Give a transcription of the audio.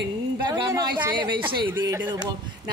செண்பகமாய் சேவை செய்திடுவோம்.